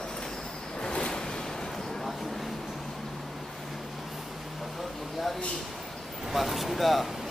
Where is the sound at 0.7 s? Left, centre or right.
Left.